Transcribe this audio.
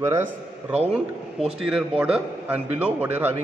Whereas round posterior border and below what you are having.